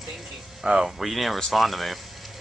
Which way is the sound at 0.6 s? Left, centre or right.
Centre.